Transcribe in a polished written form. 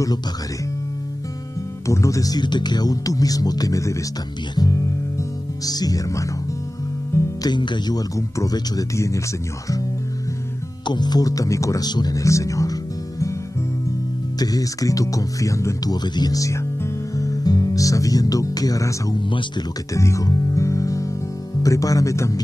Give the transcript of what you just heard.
Lo pagaré, por no decirte que aún tú mismo te me debes también. Sí, hermano, tenga yo algún provecho de ti en el Señor. Conforta mi corazón en el Señor. Te he escrito confiando en tu obediencia, sabiendo que harás aún más de lo que te digo. Prepárame también.